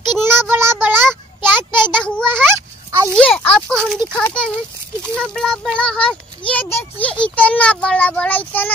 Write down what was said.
कितना बड़ा बड़ा प्याज पैदा हुआ है। आइए आपको हम दिखाते हैं कितना बड़ा बड़ा है। ये देखिए इतना बड़ा बड़ा, इतना।